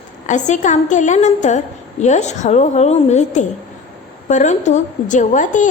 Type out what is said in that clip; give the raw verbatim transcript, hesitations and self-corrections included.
असे काम केल्यानंतर यश हळूहळू मिळते, परंतु जेव्हा ते.